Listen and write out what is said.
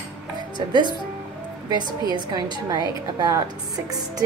So this recipe is going to make about 16